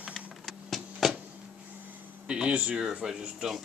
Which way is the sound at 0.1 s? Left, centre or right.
Centre.